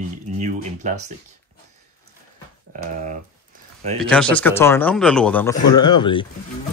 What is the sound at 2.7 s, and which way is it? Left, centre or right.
Speech, right.